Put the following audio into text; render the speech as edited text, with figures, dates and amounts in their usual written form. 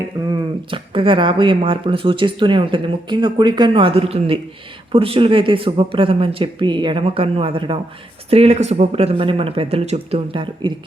చక్కగా రాబోయే మార్పులను సూచిస్తూనే ఉంటుంది. ముఖ్యంగా కుడి కన్ను అదురుతుంది. పురుషులకైతే శుభప్రదం అని చెప్పి ఎడమ కన్ను అదరడం స్త్రీలకు శుభప్రదమని మన పెద్దలు చెప్తూ ఉంటారు. ఇది.